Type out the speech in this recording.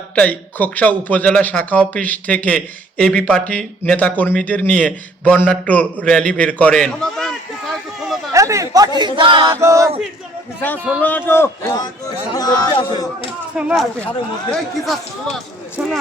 8টায় খোকসা উপজেলা শাখা অফিস থেকে এবি পার্টি নেতাকর্মীদের নিয়ে বর্ণাঢ্য র্যালি বের করেন।